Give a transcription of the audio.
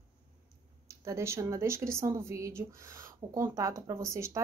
Tá deixando na descrição do vídeo o contato para você estar